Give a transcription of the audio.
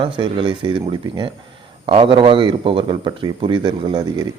செயல்களை செய்து முடிப்பீங்க. ஆதரவாக இருப்பவர்கள் பற்றிய புரிதல்கள் அதிகரிக்கும்.